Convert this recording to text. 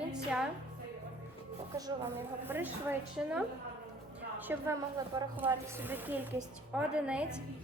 Кінця. Покажу вам його пришвидшено, щоб ви могли порахувати собі кількість одиниць.